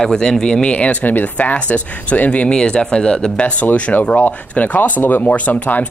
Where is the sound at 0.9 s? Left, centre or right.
Left.